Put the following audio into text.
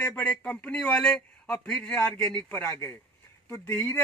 बड़े कंपनी वाले अब फिर से ऑर्गेनिक पर आ गए। तो धीरे।